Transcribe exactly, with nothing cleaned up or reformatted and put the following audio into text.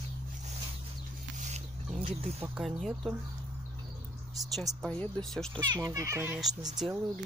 Еды пока нету. Сейчас поеду, все, что смогу, конечно, сделаю.